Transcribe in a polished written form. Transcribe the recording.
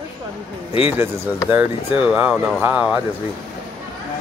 These bitches was dirty too. I don't know how. I just be.